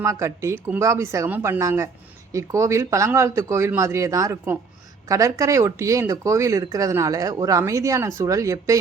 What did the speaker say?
கட்டி கும்பாபிஷேகமும் பண்ணாங்க. இக்கோவில் பழங்காலத்து கோவில் மாதிரியே தான் இருக்கும். கடற்கரை ஒட்டியே இந்த கோவில் இருக்கிறதுனால ஒரு அமைதியான சூழல் எப்பயுமே.